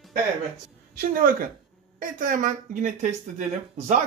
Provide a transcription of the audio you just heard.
Evet. Şimdi bakın. Eti hemen yine test edelim. Zaten